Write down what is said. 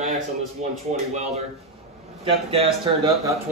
Max on this 120 welder. Got the gas turned up about